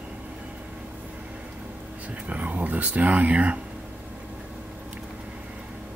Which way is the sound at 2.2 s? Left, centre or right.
Right.